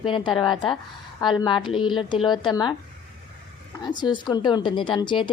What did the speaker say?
అయిపోయిన తర్వాత వాళ్ళ మాటలు వీళ్ళు తిలోత్తమ చూసుకుంటూ ఉంటుంది. తన చేతి.